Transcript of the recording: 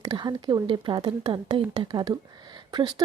గ్రహానికి ఉండే ప్రాధాన్యత అంతా ఇంత కాదు. ప్రస్తుతం.